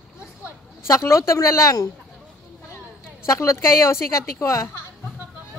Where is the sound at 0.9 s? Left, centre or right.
Left.